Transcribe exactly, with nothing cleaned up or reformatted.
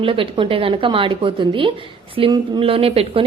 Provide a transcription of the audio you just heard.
లో పెట్టుకుంటే కనుక మాడిపోతుంది. స్లిమ్లోనే పెట్టుకొని.